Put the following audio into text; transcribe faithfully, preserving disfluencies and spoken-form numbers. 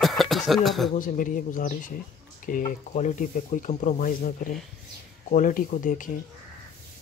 इसलिए आप लोगों से मेरी ये गुजारिश है कि क्वालिटी पे कोई कंप्रोमाइज़ ना करें, क्वालिटी को देखें।